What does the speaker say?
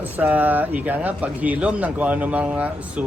Sa ika nga paghilom ng kung ano mang.